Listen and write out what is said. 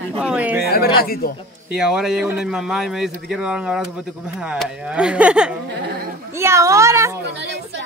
Es verdad, Kiko. Y ahora llega una mi mamá y me dice, te quiero dar un abrazo por tu cumpleaños. Ay, ay, ay. ¿Y ahora?